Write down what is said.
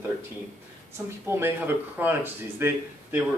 13. Some people may have a chronic disease. They were